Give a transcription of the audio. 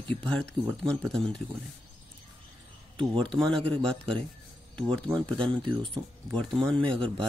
कि भारत के वर्तमान प्रधानमंत्री कौन है। तो वर्तमान अगर बात करें तो वर्तमान प्रधानमंत्री दोस्तों, वर्तमान में अगर बात।